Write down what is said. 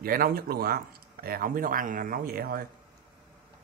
Dễ nấu nhất luôn hả? Không biết nấu ăn nấu vậy thôi.